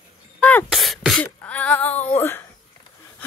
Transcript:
Ow.